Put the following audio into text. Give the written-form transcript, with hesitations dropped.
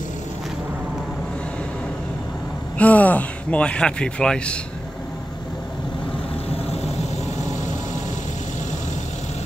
Ah, my happy place.